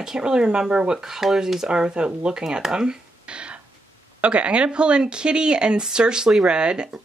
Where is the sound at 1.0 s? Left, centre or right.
Centre.